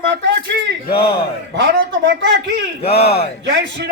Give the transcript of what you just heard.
মাতা কি জয়। ভারত মাতা কি জয়। জয় শ্রী।